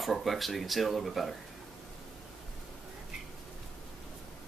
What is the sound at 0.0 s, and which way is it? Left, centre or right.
Speech, centre.